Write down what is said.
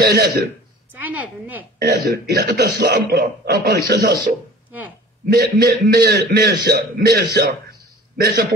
Ttɛanaden. Ttɛanaden, ih. Ttɛanaden. Ilaq ad terseḍ ameqqran, ameqqran yesɛa taṣṣu. Ma yersa